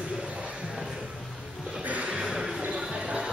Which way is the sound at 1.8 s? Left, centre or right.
Right.